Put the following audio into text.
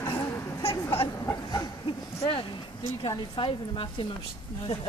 Der, die Lille kann die Pfeife, und macht immer.